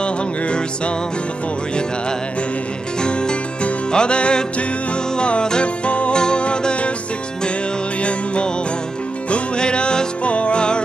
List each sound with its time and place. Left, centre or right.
0.0 s music: left
3.0 s music: left
5.6 s music: left
6.1 s music: left
8.0 s music: left
9.6 s music: left
10.2 s music: left